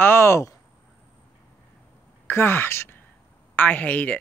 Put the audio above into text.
Oh, gosh, I hate it.